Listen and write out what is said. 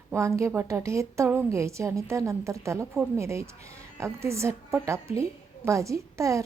वांगे बटाटे हे तळून घ्यायचे आणि त्यानंतर त्याला फोडणी द्यायची. अगदी झटपट आपली भाजी तयार.